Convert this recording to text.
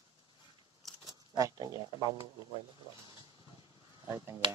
Đây trăng vàng cái bông, mình quay mấy cái bông. Đây trăng vàng.